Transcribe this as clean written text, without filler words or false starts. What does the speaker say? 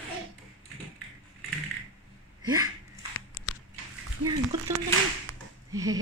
Ya, nyangkut teman-teman.